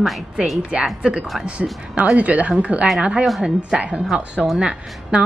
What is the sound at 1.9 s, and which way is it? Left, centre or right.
Speech, right.